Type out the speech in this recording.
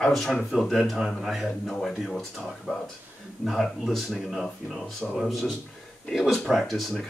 I was trying to fill dead time and I had no idea what to talk about, not listening enough, you know. So it was practice and it